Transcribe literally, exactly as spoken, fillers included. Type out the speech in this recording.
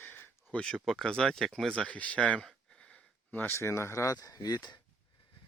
Хочу показати, як ми захищаємо наш виноград від.